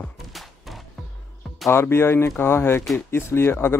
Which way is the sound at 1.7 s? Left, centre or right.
Left.